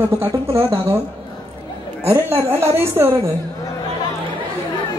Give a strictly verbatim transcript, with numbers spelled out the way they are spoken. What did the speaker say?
Bi Khartoum kulo dago. Are la la story ne.